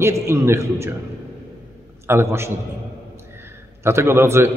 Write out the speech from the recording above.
Nie w innych ludziach, ale właśnie w Nim. Dlatego, drodzy,